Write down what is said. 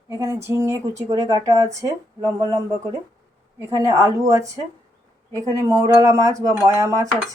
এখানে ঝিঙে কুচি করে কাটা আছে লম্বা লম্বা করে। এখানে আলু আছে। এখানে মৌরালা মাছ বা ময়া মাছ আছে।